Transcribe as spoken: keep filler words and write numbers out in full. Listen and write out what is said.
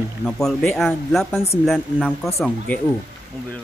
Nopol B A delapan sembilan enam nol G U.